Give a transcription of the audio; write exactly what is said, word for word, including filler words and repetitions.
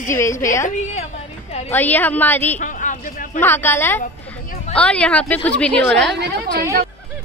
जीवेश भैया और ये हमारी महाकाल है और यहाँ पे कुछ भी नहीं हो रहा है।